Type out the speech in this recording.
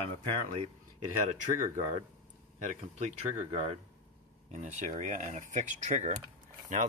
Apparently it had a trigger guard, had a complete trigger guard in this area and a fixed trigger. Now